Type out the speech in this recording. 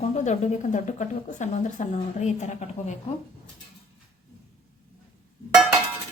ದೊಡ್ಡ ಬೇಕಂದ್ರೆ ದೊಡ್ಡ ಕಟ್ಟಬೇಕು, ಸಣ್ಣ ಅಂದ್ರೆ ಸಣ್ಣ. ನೋಡ್ರಿ, ಈ ಥರ ಕಟ್ಕೋಬೇಕು.